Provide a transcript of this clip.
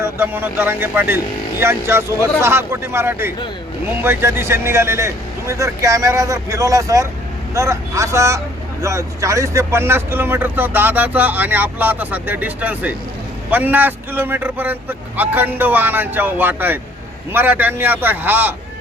योद्धा मनोज जरांगे पाटील यांच्यासोबत 6 कोटी मराठे मुंबईच्या दिशेने निघालेले. तुम्ही जर कॅमेरा जर फिरवला सर, तर असा 40 ते 50 किलोमीटरचा दादाचा आणि आपला आता सध्या डिस्टन्स आहे, 50 किलोमीटरपर्यंत अखंड वाहनांच्या वाटा आहेत. मराठ्यांनी आता हा.